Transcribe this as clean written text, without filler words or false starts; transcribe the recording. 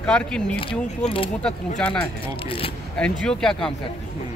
सरकार की नीतियों को लोगों तक पहुंचाना है। एनजीओ क्या काम करती है?